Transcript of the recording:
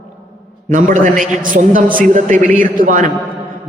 നമ്മുടെ തന്നെ സ്വന്തം ജീവിതത്തെ വിലയിരുത്തുവാനും.